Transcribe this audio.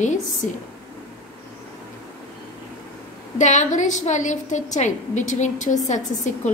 Be 0. The average value of the time between two successive.